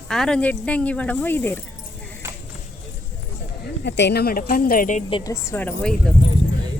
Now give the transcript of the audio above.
ಆರೊಂದು ಎಡ್ಡಂಗಿ ಬಡ ಮೊಯ್ದೇರು ಅತ್ತೆ ನಮ್ಮಡ ಪಂದ ಎಡ್ಡೆ ಡ್ರೆಸ್ ಬಡ ಮೊಯ್ದು.